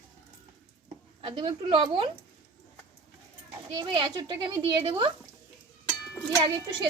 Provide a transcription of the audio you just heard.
আর দেবো একটু লবণ। দিয়ে এবার এঁচোড়টাকে আমি দিয়ে দেবো। দিয়ে আগে একটু।